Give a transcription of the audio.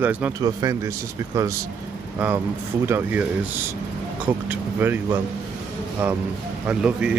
That is not to offend, it's just because food out here is cooked very well. I love eating.